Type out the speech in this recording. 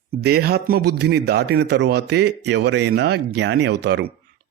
దేహాత్మబుద్ధిని దాటిన తరువాతే ఎవరైనా జ్ఞాని అవుతారు.